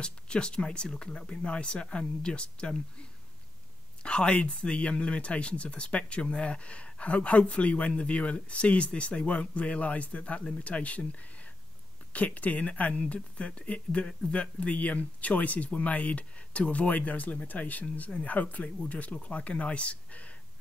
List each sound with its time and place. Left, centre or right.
0.0 s speech: centre